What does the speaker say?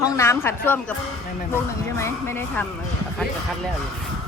ห้องน้ำขัดส้วมกับ ไม่ พวกหนึ่งใช่ไหมไม่ได้ทำเออ คัดก็คัดแล้วอยู่